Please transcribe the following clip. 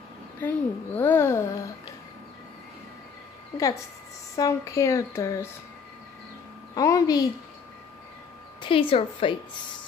Hey, look. We got some characters. I want to be Taserface.